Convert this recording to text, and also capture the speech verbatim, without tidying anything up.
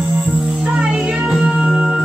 Saiu!